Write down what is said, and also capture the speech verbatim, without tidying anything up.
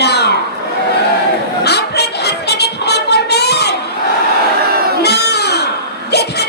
না। আপনারা কি হাসিনাকে ক্ষমা করবেন না? যেখানে।